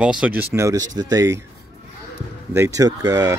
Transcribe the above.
Also just noticed that they took